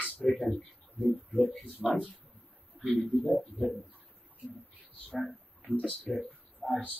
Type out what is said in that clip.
Spread and get his mind, he will be the dead man. To spread eyes.